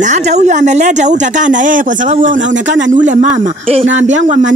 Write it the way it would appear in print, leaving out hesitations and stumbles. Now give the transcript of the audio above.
Na hata huyu ameleta utakaa na yeye kwa sababu wewe unaonekana ni ule mama. Unaambiangwa.